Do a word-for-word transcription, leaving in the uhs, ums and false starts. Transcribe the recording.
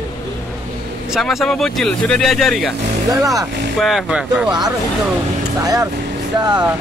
Sama-sama bocil, sudah diajari kah? Sudah lah. Wah, wah, itu harus itu. Saya harus bisa.